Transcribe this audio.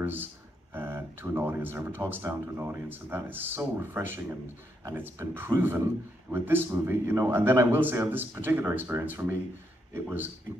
To an audience, never talks down to an audience, and that is so refreshing, and it's been proven with this movie, you know. And then I will say on this particular experience for me, it was